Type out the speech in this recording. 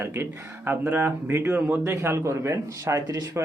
Circuit. আপনারা ভিডিওর মধ্যে খেয়াল করবেন 37।